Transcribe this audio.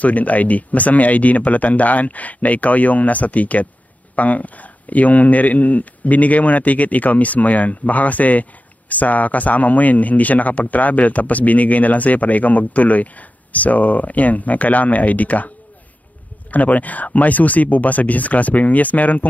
Student ID. Basta may ID na palatandaan na ikaw yung nasa ticket. Yung binigay mo na ticket, ikaw mismo yon. Baka kasi sa kasama mo yun, hindi siya nakapag-travel tapos binigay na lang sa'yo para ikaw magtuloy. So, yan, kailangan may ID ka. Ano po, may susi po ba sa business class premium? Yes, meron pong.